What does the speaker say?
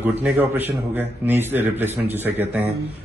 घुटने का ऑपरेशन हो गया, नी रिप्लेसमेंट जिसे कहते हैं।